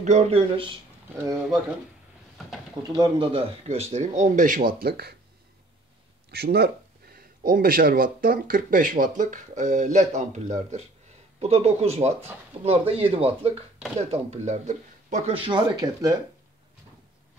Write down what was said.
Gördüğünüz bakın kutularında da göstereyim. 15 wattlık. Şunlar 15'er watt'tan 45 wattlık LED ampullerdir. Bu da 9 watt. Bunlar da 7 wattlık LED ampullerdir. Bakın şu hareketle.